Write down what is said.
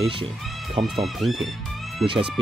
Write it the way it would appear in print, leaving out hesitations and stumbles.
Comes from painting, which has